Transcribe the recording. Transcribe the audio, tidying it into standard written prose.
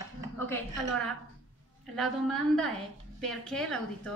Ok, allora la domanda è: perché l'auditorio?